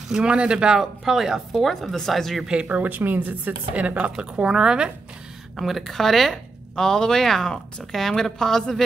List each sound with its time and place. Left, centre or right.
0.1 s speech: centre
0.7 s speech: centre
2.4 s a woman's voice: centre
5.6 s speech: centre